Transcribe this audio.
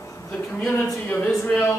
The community of Israel.